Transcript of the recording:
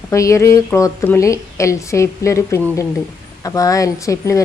അപ്പോൾ ഈ ഒരു ക്ലോത്തുമ്മൽ എൽ ഷേപ്പിലൊരു പ്രിന്റ് ഉണ്ട്. അപ്പോൾ ആ എൽ ഷേപ്പിൽ.